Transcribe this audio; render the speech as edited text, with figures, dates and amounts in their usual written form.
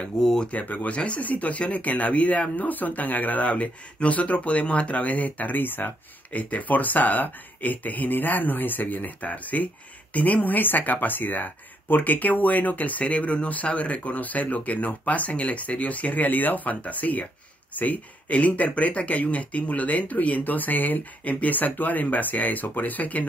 Angustia, de preocupación, esas situaciones que en la vida no son tan agradables, nosotros podemos a través de esta risa forzada, generarnos ese bienestar, ¿sí? Tenemos esa capacidad, porque qué bueno que el cerebro no sabe reconocer lo que nos pasa en el exterior, si es realidad o fantasía, ¿sí? Él interpreta que hay un estímulo dentro y entonces él empieza a actuar en base a eso. Por eso es que